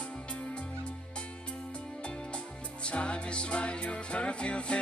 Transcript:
The time is right, your perfume.